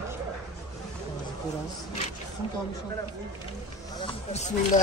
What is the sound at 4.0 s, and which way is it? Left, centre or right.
Speech, centre.